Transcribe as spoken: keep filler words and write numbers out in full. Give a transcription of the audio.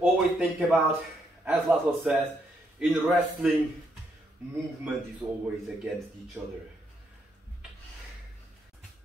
Always think about, as Laszlo says, in wrestling, movement is always against each other.